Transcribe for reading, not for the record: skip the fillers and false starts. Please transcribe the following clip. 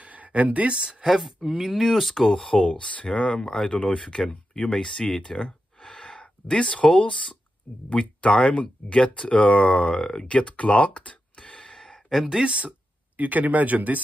And these have minuscule holes. Yeah, I don't know if you may see it. Yeah, these holes with time get clogged, and this, you can imagine,